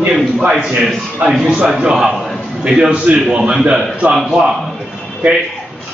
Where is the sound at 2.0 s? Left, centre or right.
Centre; by 3.4 s right.